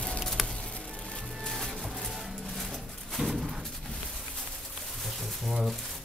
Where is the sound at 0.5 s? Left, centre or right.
Centre.